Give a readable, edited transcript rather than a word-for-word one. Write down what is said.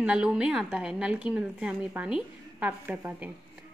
नलों में आता है, नल की मदद से हम ये पानी प्राप्त कर पाते हैं।